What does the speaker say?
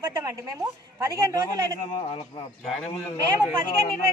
అబద్ధం అండి. మేము 15 రోజులైన మేము 15-20.